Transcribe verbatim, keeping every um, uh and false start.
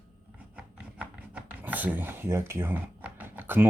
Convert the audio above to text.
Цей, як його, кнопка.